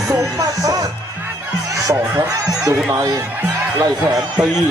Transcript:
สูงมากมาก สองครับดูใน ไล่แขนตี